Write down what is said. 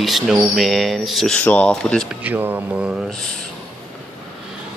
Snowman is so soft with his pajamas.